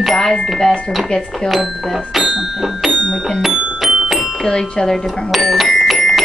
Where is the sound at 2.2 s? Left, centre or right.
Centre.